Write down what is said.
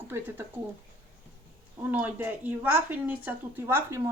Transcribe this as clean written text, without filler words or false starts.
Купити таку. Воно йде і вафельниця, тут і вафлі.